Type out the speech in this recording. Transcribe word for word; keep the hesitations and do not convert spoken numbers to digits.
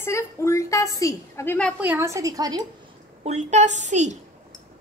सिर्फ उल्टा सी, अभी मैं आपको यहाँ से दिखा रही हूँ, उल्टा सी।